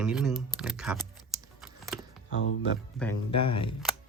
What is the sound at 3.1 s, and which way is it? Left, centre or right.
Speech, left.